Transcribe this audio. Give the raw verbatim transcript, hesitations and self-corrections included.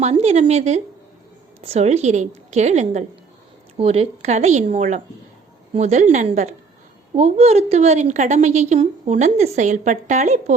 மந்திரம் எது? சொல்கிறேன், கேளுங்கள். ஒரு கதையின் மூலம். முதல் நண்பர். ஒவ்வொருத்தவரின் கடமையையும் உணர்ந்து செயல்பட்டாலே.